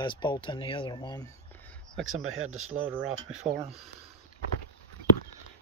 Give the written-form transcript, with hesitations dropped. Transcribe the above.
Bolt in the other one. Like somebody had this loader off before.